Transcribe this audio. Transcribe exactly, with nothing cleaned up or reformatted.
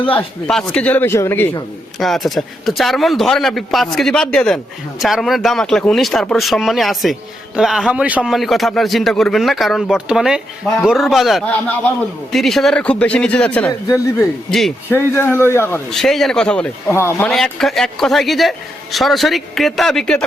আসবে। পাঁচ কেজি হলে বেশি হবে নাকি? বেশি হবে। আচ্ছা আচ্ছা, তো চার মন ধরেন আপনি পাঁচ কেজি বাদ দিয়ে দেন, চার মনের দাম এক লাখ উনিশ, তারপরে সম্মানই আছে। তবে আহামরি সম্মানের কথা আপনারা চিন্তা করবেন না, কারণ বর্তমানে গরুর বাজার ভাই, আমি আবার বলবো, তিরিশ হাজারের খুব বেশি নিচে যাচ্ছে না। যে নিবে জি। সেই যে হলো ইয়া করে, সেই জানে কথা বলে, হ্যাঁ, মানে এক এক কথায় কি যে সরাসরি ক্রেতা বিক্রেতা।